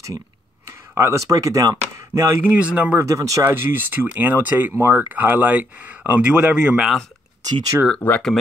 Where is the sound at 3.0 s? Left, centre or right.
Right.